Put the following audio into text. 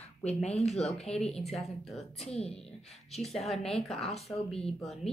With Maines located in 2013. She said her name could also be Bernice.